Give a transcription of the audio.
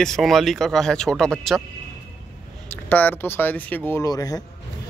ये सोनालिका का है छोटा बच्चा। टायर तो शायद इसके गोल हो रहे हैं।